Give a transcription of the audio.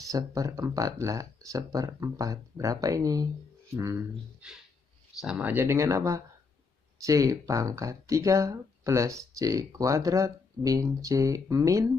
1/4 lah, 1/4. Berapa ini? Sama aja dengan apa? C pangkat 3 plus C kuadrat min C min.